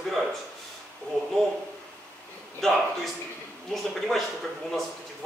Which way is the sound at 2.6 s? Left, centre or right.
Centre.